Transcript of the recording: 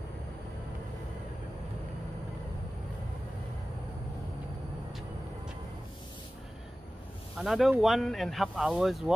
Another 1.5 hours walk.